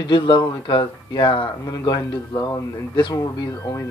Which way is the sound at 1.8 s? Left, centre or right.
Left.